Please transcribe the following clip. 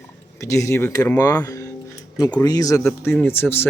Підігріви керма, ну, круїзи адаптивні, це все.